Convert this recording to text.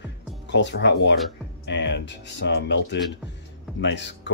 Calls for hot water and some melted nice.